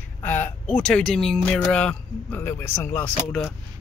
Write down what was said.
Auto dimming mirror, a little bit of sunglass holder.